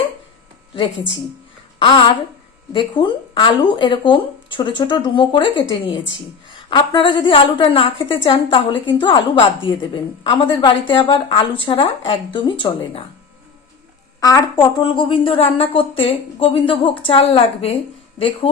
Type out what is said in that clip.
রেখেছি। আর দেখুন, আলু এরকম ছোট ছোট ডুমো করে কেটে নিয়েছি। আপনারা যদি আলুটা না খেতে চান তাহলে কিন্তু আলু বাদ দিয়ে দেবেন। আমাদের বাড়িতে আবার আলু ছাড়া একদমই চলে না। আর পটল গোবিন্দ রান্না করতে গোবিন্দভোগ চাল লাগবে। দেখুন।